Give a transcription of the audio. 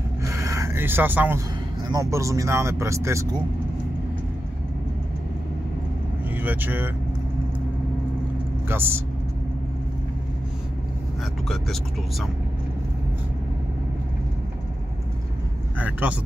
И сега само едно бързо минаване през Теско и вече газ. Тук е Теското отсам. Това са